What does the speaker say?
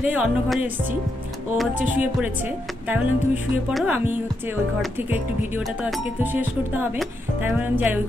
অন্য ঘরে এসেছি, ও হচ্ছে শুয়ে পড়েছে, তাই বললাম তুমি শুয়ে পড়ো, আমি হচ্ছে ওই ঘর থেকে একটু ভিডিওটা তো আজকে তো শেষ করতে হবে, তাই বললাম যাই ওই।